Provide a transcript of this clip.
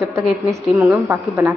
जब तक इतनी स्टीम होंगे मैं बाकी बना।